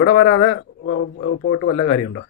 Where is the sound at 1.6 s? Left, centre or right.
Left.